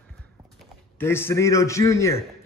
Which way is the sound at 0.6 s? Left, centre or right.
Centre.